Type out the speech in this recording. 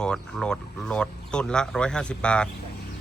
หลอดต้นละ150 บาท